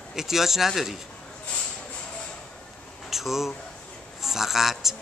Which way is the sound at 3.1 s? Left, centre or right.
Centre.